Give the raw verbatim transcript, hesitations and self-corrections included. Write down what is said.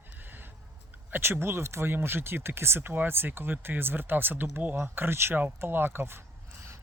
А чи були в твоєму житті такі ситуації, коли ти звертався до Бога, кричав, плакав?